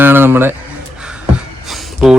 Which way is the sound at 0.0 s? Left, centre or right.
Centre.